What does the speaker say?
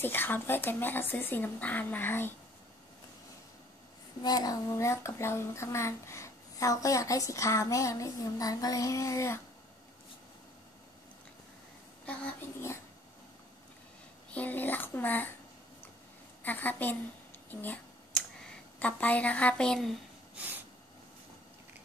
สีขาวด้วยแต่แม่เราซื้อสีน้ำตาลมาให้ แม่เราเลือกกับเราอยู่ตั้งนาน เราก็อยากได้สีขาวแม่อยากได้สีน้ำตาลก็เลยให้แม่เลือก นะคะเป็นอย่างเงี้ย เป็นลิลาคุมะ นะคะเป็นอย่างเงี้ย ต่อไปนะคะเป็น